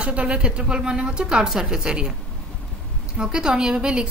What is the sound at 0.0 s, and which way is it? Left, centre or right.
A woman's voice, right.